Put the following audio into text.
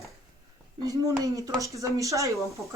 Візьму нині трошки замішаю вам покажу.